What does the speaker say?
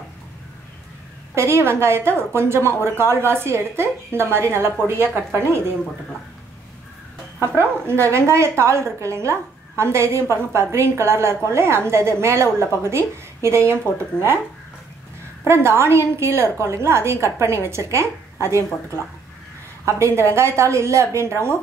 பெரிய வெங்காயத்தை ஒரு கொஞ்சமாக ஒரு கால்வாசி எடுத்து இந்த மாதிரி நல்லா பொடியாக கட் பண்ணி இதையும் போட்டுக்கலாம். அப்புறம் இந்த வெங்காயத்தாள் இருக்கு இல்லைங்களா, அந்த இதையும் பாருங்கள், இப்போ க்ரீன் கலரில் இருக்கும் இல்லையா, அந்த இது மேலே உள்ள பகுதி இதையும் போட்டுக்குங்க. அப்புறம் இந்த ஆனியன் கீழே இருக்கும் இல்லைங்களா, அதையும் கட் பண்ணி வச்சுருக்கேன், அதையும் போட்டுக்கலாம். அப்படி இந்த வெங்காயத்தாள் இல்லை அப்படின்றவங்க